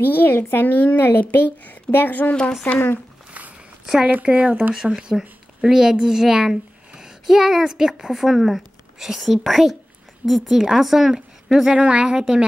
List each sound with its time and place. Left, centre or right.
0.0 s speech: left
4.1 s speech: right
4.9 s a woman's voice: centre